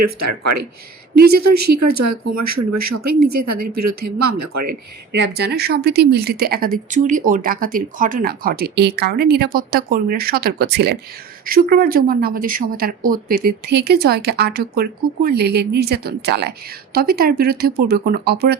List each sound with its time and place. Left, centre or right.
0.0 s speech: right
3.1 s speech: right
3.3 s speech: right
4.7 s speech: right